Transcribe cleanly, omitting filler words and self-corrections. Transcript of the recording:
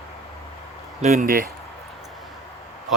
ลื่นดี